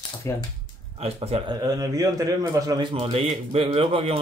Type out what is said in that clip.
Espacial. Ah, espacial. En el vídeo anterior me pasó lo mismo. Veo que aquí.